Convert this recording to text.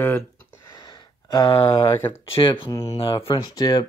Good. I got chips and French dip.